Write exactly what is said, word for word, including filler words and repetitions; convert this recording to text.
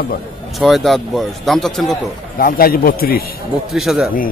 ছয় দাঁত বয়স। দাম চাচ্ছেন কত? দাম চাইছি বত্রিশ। বত্রিশ হাজার।